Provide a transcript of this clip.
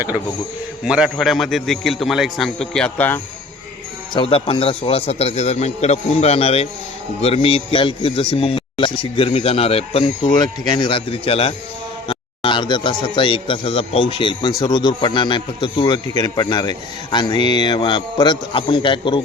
बघू. मराठवाड्यामध्ये देखील तुम्हाला एक सांगतो की आता 14, 15, 16, 17च्या दरम्यान कडक ऊन राहणार आहे. गरमी इतकी आहे की जशी मुंबईला तशी गरमी जाणार आहे. पण तुरळक ठिकाणी रात्रीच्याला अर्ध्या तासाचा, एक तासाचा पाऊस येईल, पण सर्वदूर पडणार नाही, फक्त तुरळक ठिकाणी पडणार आहे. आणि परत आपण काय करू?